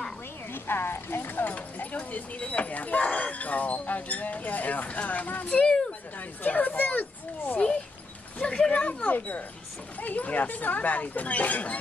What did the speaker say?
D-I-N-O. You know Disney, they have Yeah. Skull. Oh, do they? Yeah, it's Two! Two of those! See? Look at all of them. Hey, you Yeah, somebody didn't.